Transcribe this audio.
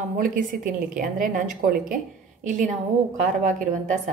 ಮುಳುಗಿಸಿ ತಿನ್ನಲಿಕ್ಕೆ, ಅಂದರೆ ನಂಚ್ಕೊಳ್ಳಿಕ್ಕೆ ಇಲ್ಲಿ ನಾವು ಖಾರವಾಗಿರುವಂಥ.